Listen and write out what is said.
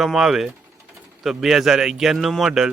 આવે તો 2011નું મોડલ.